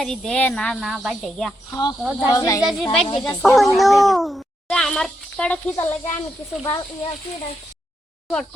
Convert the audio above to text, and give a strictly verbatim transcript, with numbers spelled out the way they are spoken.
দে না না বাদ দে গিয়া। আমার পেটে খিদা লাগে, আমি কিছু বা ইয়া।